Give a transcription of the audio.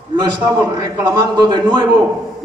Lo estamos reclamando de nuevo.